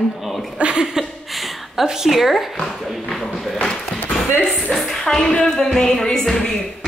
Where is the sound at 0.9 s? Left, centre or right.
Centre.